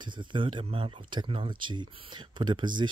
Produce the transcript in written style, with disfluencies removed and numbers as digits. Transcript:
to the third amount of technology for the position.